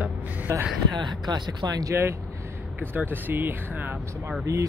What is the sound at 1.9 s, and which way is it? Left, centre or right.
Speech, right.